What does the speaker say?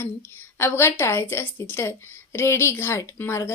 आणि अपघात टाळायचे असतील तर रेडी घाट मार्ग.